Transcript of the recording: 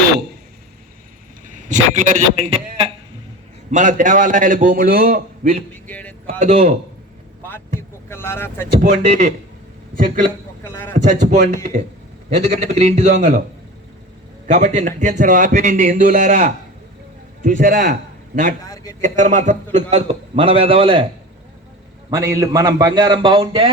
Secularism అంటే మన దేవాలయాల భూములు వీళ్ళు మింగేయడం కాదు. పార్టీ కుక్కలారా చచ్చిపోండి, సెక్యులర్ కుక్కలారా చచ్చిపోండి, ఎందుకంటే మీరు ఇంటి దొంగలు. కాబట్టి నటించడం ఆపేయండి హిందువులారా. చూసారా, నా టార్గెట్ ఇతర మతస్థులు కాదు, మన వెధవలే. మన ఇల్లు, మనం బంగారం బాగుంటే.